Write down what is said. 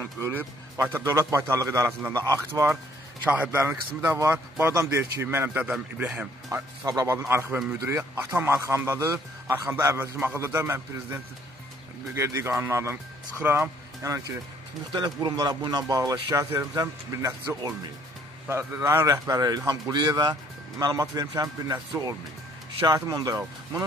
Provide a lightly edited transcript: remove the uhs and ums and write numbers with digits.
Ölüb, Dövlət Baytarlığı İdarəsindən də akt var, şahidlərin qismi də var. Bu adam deyir ki, mənim dədəm İbrahim Sabirabadın arxiv müdiri, atam arxamdadır, arxamda əvvəlki axırda mən prezident verdiyi qanunlardan çıxıram. Yəni ki, müxtəlif qurumlara bununla bağlı şikayət vermişəm, bir nəticə olmayıb. Rayon rəhbəri İlham Quliyevə məlumat vermişəm, bir nəticə olmayıb. Şikayətim onda yox. Bunun